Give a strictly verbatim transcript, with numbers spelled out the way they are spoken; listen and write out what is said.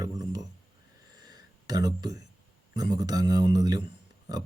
കൊള്ളുമ്പോൾ തണുപ്പ് നമുക്ക് താങ്ങാവുന്നതിലും.